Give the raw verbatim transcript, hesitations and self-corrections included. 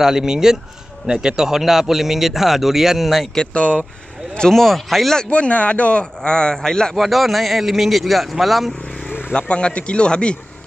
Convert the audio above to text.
lima ringgit, naik kereta Honda pun lima ringgit. Ha, durian naik kereta semua. Hilux pun ha, ada. Ha, Hilux pun ada naik eh, lima ringgit juga. Semalam lapan ratus kilo habis.